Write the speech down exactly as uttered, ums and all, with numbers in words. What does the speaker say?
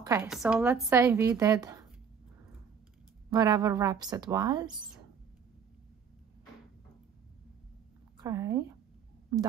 Okay, so let's say we did whatever reps it was. Okay.